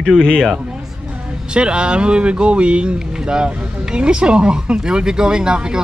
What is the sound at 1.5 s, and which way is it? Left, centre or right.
Speech, right.